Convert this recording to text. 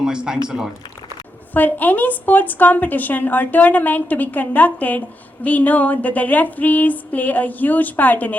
Much. Thanks a lot. For any sports competition or tournament to be conducted, we know that the referees play a huge part in it.